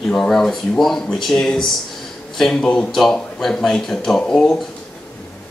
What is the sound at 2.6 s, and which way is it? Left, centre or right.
Speech, centre.